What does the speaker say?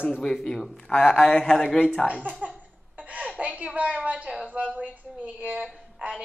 With you. I had a great time. Thank you very much. It was lovely to meet you. And